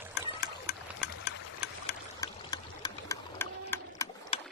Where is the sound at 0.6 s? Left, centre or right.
Left.